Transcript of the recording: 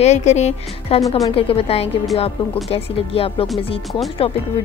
Share करें, साथ में कमेंट करके बताएं कि वीडियो आप लोगों को कैसी लगी, आप लोग मज़ीद कौन से टॉपिक पर।